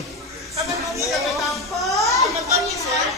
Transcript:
ถ้ามันตรงนี้จะไปตามถ้ามันต้นนี้สวย